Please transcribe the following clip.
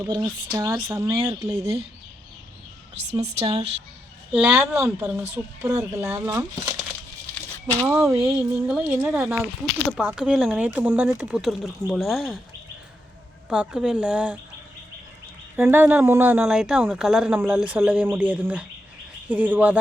பாருங்கள், ஸ்டார் செம்மையாக இருக்குல்ல இது, கிறிஸ்மஸ் ஸ்டார். லேவ்லான் பாருங்கள், சூப்பராக இருக்குது லேவ்லான். வாவே, நீங்களாம் என்னடா, நான் அது பூத்ததை பார்க்கவே இல்லைங்க. நேற்று முந்தா நேற்று பூத்துருந்துருக்கும் போல், பார்க்கவே இல்லை. ரெண்டாவது நாள் மூணாவது நாள் ஆகிட்டா அவங்க கலர் நம்மளால சொல்லவே முடியாதுங்க. இது இதுவாக தான்.